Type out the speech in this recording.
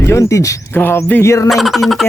Vintage. Grabe. Year 1910.